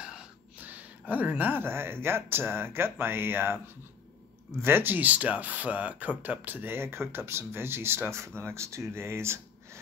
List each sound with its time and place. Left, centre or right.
0.0 s gasp: centre
0.6 s a sound: right
1.6 s speech: right
8.4 s speech: right